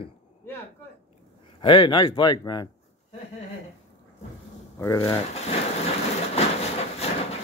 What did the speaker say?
Yeah, good. Hey, nice bike, man. Look at that.